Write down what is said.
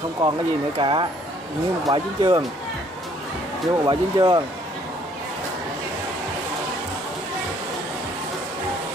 Không còn cái gì nữa cả, như một bãi chiến trường, như một bãi chiến trường.